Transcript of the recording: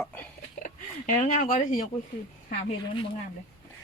เห็นมันงามก็ได้สิยกไปคือหามเห็นมันบ่งามเลย